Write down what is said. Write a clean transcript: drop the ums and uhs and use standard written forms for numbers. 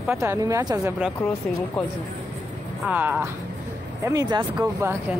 Pata nimeacha zebra crossing huko juu. Ah, let me just go back and